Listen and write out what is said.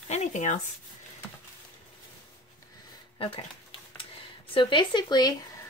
Anything else. Okay. So basically,